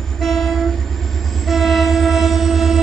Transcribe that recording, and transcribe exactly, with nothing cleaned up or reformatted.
(no speech)